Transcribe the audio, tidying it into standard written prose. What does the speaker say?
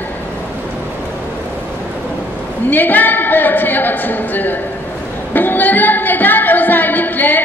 Neden ortaya atıldığı, bunların neden özellikle